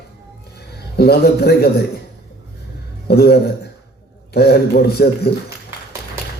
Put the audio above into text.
நான் தான் திரைக்கதை, அது வேறு, தயாரிப்போடு சேர்த்து.